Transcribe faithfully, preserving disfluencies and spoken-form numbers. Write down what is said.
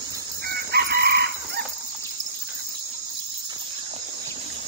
(no speech)